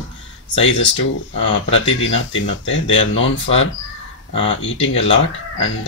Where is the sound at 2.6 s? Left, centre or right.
Left.